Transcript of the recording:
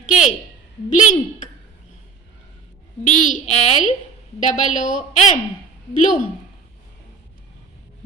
K, blink. BLOOM, bloom.